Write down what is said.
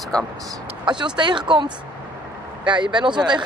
Campus. Als je ons tegenkomt, ja, je bent ons wel.